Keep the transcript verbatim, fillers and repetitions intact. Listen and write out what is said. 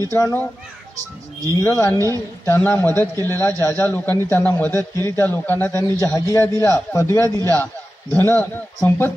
मित्रांनो, इंग्रजांनी त्यांना मदत केलेला, ज्या ज्या लोकांनी त्यांना मदत केली त्या लोकांना त्यांनी जहागिऱ्या दिल्या, पदव्या दिल्या, धन संपत्ती.